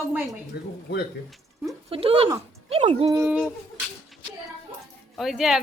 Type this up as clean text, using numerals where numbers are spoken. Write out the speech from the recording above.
পুতুল এই মাঙ্গু। ওই যে।